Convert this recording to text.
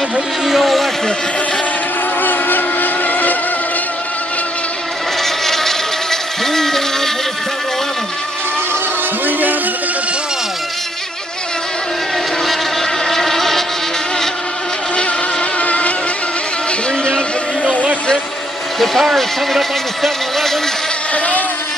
For the Eagle Electric. 3 down for the 7-Eleven. 3 down for the Guitar. 3 down for the Eagle Electric. Guitar is coming up on the 7-Eleven.